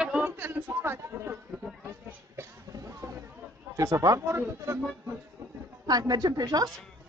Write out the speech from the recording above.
Ce să fac? Hai, mergem pe jos?